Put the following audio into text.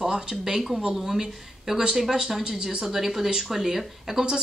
Forte, bem com volume. Eu gostei bastante disso, adorei poder escolher. É como se fosse